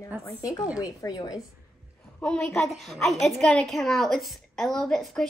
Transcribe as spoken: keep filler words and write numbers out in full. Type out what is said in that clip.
No, I think I'll wait for yours. Oh my god, I, it's gonna come out. It's a little bit squishy.